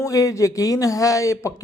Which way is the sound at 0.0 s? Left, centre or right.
Centre.